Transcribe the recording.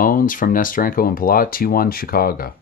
Owns from Nesterenko and Palat, 2-1 Chicago.